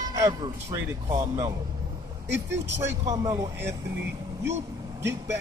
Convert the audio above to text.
Ever traded Carmelo. If you trade Carmelo Anthony, you get back.